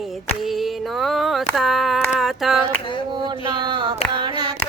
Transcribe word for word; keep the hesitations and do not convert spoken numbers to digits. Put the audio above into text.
જીનો સાથ. પ્રભુનો કણ.